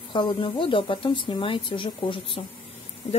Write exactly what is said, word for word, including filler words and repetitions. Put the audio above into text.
В холодную воду, а потом снимаете уже кожицу.